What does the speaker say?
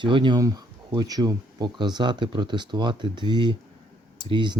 Сьогодні вам хочу показати, протестувати дві різні.